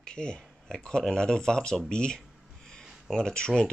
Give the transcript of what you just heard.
Okay, I caught another Varps or bee. I'm gonna throw into